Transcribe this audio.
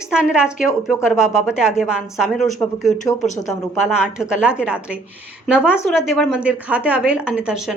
સ્થાનને રાજકીય ઉપયોગ કરવા બાબતે આગેવાન સામે રોષ ભભૂકી ઉઠ્યો. પુરુષોત્તમ રૂપાલા 8 કલાકે રાત્રે નવા સુરત દેવળ મંદિર ખાતે આવેલ અને દર્શન.